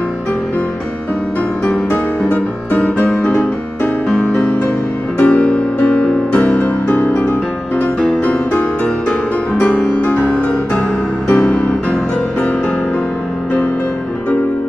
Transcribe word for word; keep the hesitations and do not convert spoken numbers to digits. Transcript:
(no speech)